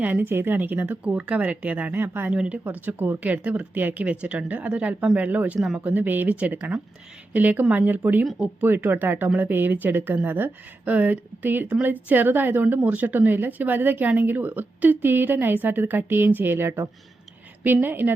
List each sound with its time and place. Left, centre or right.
0.0 s speech: right
2.3 s speech: centre
2.6 s speech: right
5.5 s speech: centre
5.8 s speech: right